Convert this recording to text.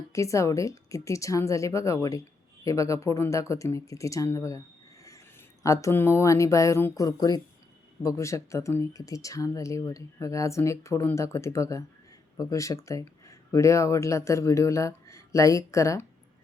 नक्कीच आवडेल. किती छान झाले बघा वडे. हे बघा, फोडून दाखवते मी, किती छान बघा. आतून मऊ आणि बाहेरून कुरकुरीत. बघू शकता तुम्ही किती छान झाले वडे. बघा, अजून एक फोडून दाखवते बघा, बघू शकताय. व्हिडिओ आवडला तर व्हिडिओला लाईक करा.